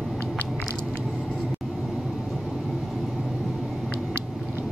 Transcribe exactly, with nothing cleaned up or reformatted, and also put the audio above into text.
(no speech)